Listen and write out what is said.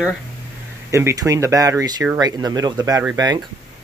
In between the batteries here, right in the middle of the battery bank.